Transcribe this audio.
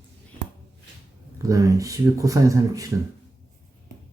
그 다음에 12 코사인 37은?